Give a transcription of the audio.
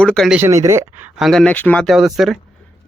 Good condition ಐತ್ರಿ. ಹಂಗೆ next ಮತ್ತೆ ಯಾವ್ದು ಸರ್?